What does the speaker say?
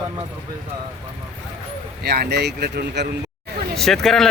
हे अंड्या इकडे टोन करून. शेतकऱ्यांना.